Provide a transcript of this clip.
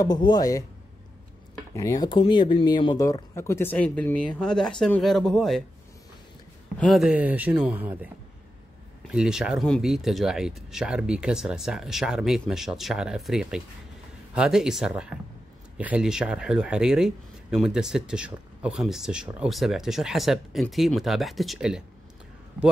بهواية، يعني اكو 100% مضر، اكو 90%، هذا أحسن من غيره بهواية. هذا شنو هذا؟ اللي شعرهم بيه تجاعيد، شعر بيه كسرة، شعر ما يتمشط، شعر افريقي، هذا يسرحه، يخلي شعر حلو حريري لمدة 6 أشهر أو 5 أشهر أو 7 أشهر حسب انتي متابعتك له.